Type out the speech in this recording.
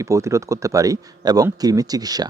প্রতিরোধ করতে পারি এবং কৃমির চিকিৎসা।